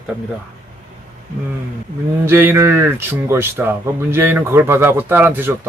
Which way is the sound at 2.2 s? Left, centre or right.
Centre.